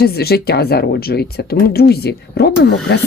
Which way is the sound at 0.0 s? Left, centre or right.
Left.